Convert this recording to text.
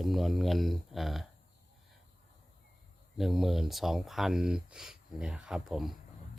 ำนวนเงิน12,000เนี่ยครับผม